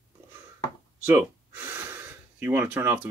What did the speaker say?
So, if you want to turn off the